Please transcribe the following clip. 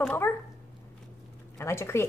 them over. I like to create